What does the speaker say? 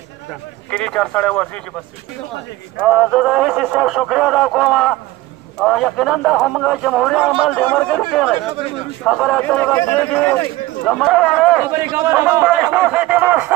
کلي چار سړی ورځي چې بس. زه د ایسي صاحب شکریه ادا کوم. یقینا دا خو موږ جمهوري عمل دی، ملګري کښېنئ، خبرې اترې به کېږي. زما خبرې کوله. ستاسو اعتبار شته.